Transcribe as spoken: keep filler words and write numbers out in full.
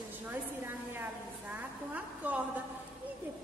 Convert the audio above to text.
Joyce irá realizar com a corda. E depois